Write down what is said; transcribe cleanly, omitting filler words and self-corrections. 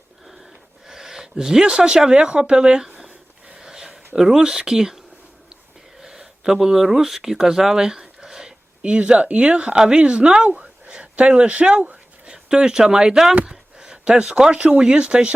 З ліса ся вихопили руські, то були руські, казали, а він знав, та й лишив той чемайдан, та й скочив у ліс, та й.